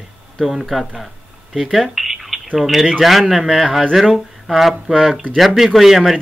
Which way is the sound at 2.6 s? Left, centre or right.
Centre.